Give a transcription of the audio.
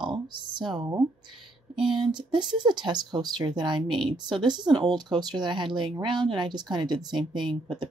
And this is a test coaster that I made. So this is an old coaster that I had laying around, and I just kind of did the same thing, put the